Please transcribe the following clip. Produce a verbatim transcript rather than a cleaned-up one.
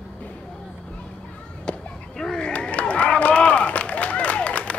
Three.